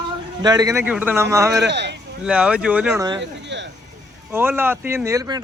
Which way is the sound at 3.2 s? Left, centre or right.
Right.